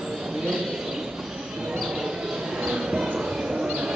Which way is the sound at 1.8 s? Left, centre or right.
Centre.